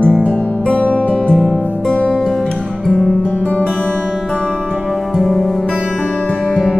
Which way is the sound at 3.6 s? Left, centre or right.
Centre.